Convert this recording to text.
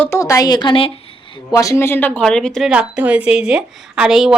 তো তাই এখানে ওয়াশিং মেশিনটা ঘরের ভিতরে রাখতে হয়েছে এই যে। আর এই।